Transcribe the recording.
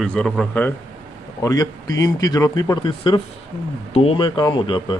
Reserve रखा है। और ये 3 की जरूरत नहीं पड़ती, सिर्फ 2 में काम हो जाता है।